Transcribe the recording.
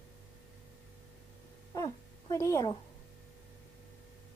うん、これでいいやろ。